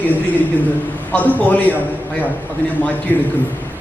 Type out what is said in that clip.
കേന്ദ്രീകരിക്കുന്നത്, അതുപോലെയാണ് അയാൾ അതിനെ മാറ്റിയെടുക്കുന്നത്.